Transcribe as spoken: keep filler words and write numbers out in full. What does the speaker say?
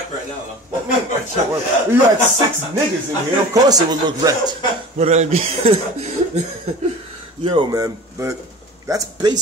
Right now, though. Well, I mean, you had six niggas in here. Of course it would look wrecked. But I mean, yo, man, but that's basically.